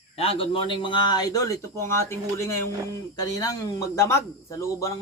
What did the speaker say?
Yan, good morning mga idol. Ito po ang ating huli ngayong kaninang magdamag sa looban ng